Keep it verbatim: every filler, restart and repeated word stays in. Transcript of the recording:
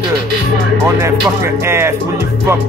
On that fucking ass when you fuck.